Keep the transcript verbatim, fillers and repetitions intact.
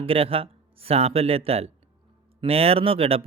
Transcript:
ആഗ്രഹ സാഫല്യത്താൽ നേർന്നു കിടപ്പുള്ള.